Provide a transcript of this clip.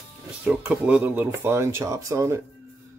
Just throw a couple other little fine chops on it.